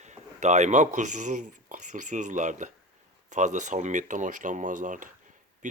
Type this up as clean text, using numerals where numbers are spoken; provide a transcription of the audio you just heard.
Daima kusursuzlardı. Fazla samimiyetten hoşlanmazlardı.